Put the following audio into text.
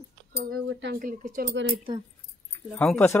वो टांग के लेके चल गए तो। हम पसर।